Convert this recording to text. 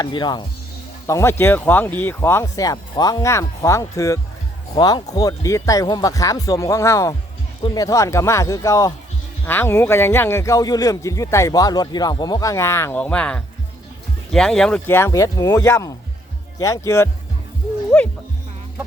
พี่น้อง ต้องมาเจอของดีของแซ่บของงามของถืกของโคตรดีใต้ห่มบักขามสมของเฮาคุณแม่ท่อนกับมาคือเก่า หางหมูก็ยังย่างคือเก่าอยู่เลื่อมกินอยู่ใต้เบาะรถพี่น้องผมก็งางออกมา แกงยำหรือแกงเผ็ดหมูย่ำ แกงจืด อุ้ย